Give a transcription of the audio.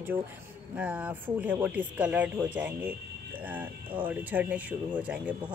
जो फूल है वो डिसकलर्ड हो जाएंगे और झड़ने शुरू हो जाएंगे। बहुत।